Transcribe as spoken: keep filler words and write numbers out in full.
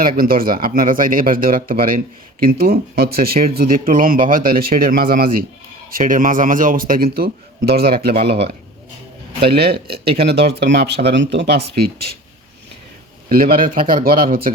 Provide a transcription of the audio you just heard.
রাখবেন দরজা, আপনারা চাইলে এপাশ দিয়েও রাখতে পারেন, কিন্তু হচ্ছে শেড যদি একটু লম্বা হয় তাহলে শেডের মাঝামাঝি শেডের মাঝামাঝি অবস্থায় কিন্তু দরজা রাখলে ভালো হয়। তাইলে এখানে দরজার মাপ সাধারণত পাঁচ ফিট। লেবারের থাকার গড়ার হচ্ছে।